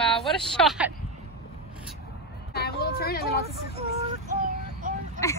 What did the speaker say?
Wow, what a shot. I have a little turn and then I'll just.